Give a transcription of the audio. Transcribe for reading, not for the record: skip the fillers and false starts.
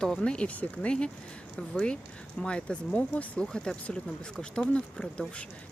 І всі книги ви маєте змогу слухати абсолютно безкоштовно впродовж.